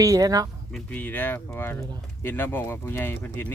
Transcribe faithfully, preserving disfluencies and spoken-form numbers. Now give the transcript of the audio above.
ปีแล้วเนาะ เป็นปีแล้วเพราะว่า ปีแล้ว เห็นแล้วบอกว่าผู้ใหญ่เพิ่นเห็น